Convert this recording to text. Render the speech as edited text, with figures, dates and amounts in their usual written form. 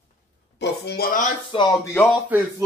But from what I saw, the offense